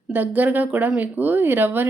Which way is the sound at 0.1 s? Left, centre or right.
Right.